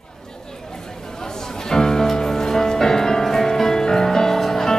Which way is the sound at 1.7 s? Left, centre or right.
Centre.